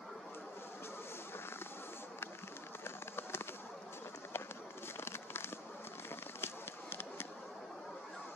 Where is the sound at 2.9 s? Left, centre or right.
Left.